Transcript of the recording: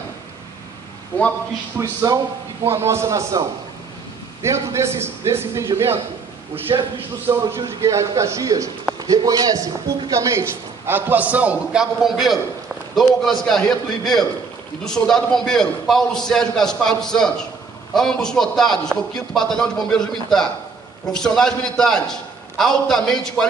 Com a instituição e com a nossa nação. Dentro desse entendimento, o chefe de instrução do Tiro de Guerra de Caxias reconhece publicamente a atuação do cabo bombeiro Douglas Garreto Ribeiro e do soldado bombeiro Paulo Sérgio Gaspar dos Santos, ambos lotados no 5º Batalhão de Bombeiros Militar, profissionais militares altamente qualificados.